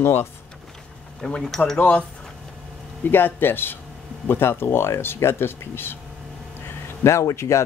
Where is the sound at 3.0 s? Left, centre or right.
Left.